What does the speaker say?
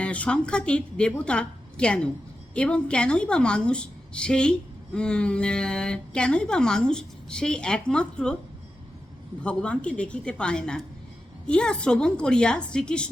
সংখ্যাতীত দেবতা কেন, এবং কেনই বা মানুষ সেই একমাত্র ভগবানকে দেখিতে পায় না? ইহা শ্রবণ করিয়া শ্রীকৃষ্ণ।